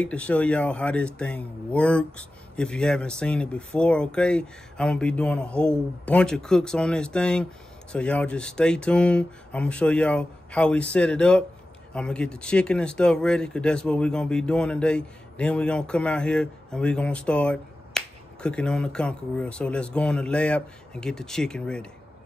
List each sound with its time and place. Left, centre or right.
0.0 s speech: centre